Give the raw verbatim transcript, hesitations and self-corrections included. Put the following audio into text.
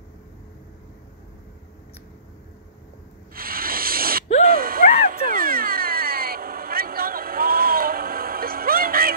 I'm gonna go destroy my.